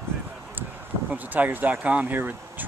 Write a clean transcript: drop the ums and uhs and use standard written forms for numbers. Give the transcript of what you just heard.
ClemsonTigers.com here with